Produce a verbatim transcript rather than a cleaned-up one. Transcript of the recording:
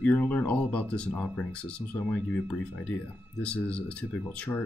You're gonna learn all about this in operating systems, but I want to give you a brief idea. This is a typical chart.